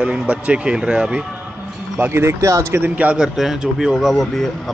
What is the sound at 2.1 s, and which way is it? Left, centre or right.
Speech, right.